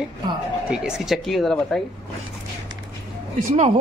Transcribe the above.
हाँ। ठीक है, इसकी चक्की ज़रा बताइए। इसमें।